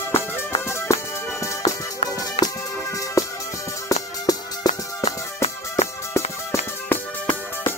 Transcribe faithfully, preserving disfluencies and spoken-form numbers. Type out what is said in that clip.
(no speech)